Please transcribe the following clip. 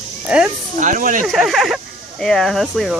It's I don't want to touch it. Yeah, let's leave it.